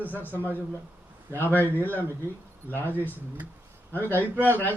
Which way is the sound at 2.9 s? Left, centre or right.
Left.